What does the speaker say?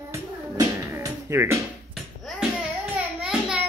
Here we go.